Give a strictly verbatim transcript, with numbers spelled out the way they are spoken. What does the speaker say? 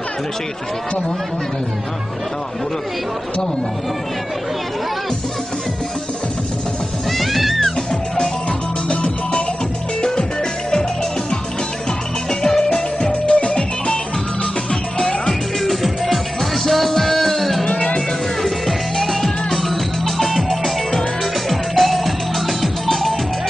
Güneşe geçin şöyle. Tamam. Evet. Ha, tamam burada. Tamam abi. Maşallah.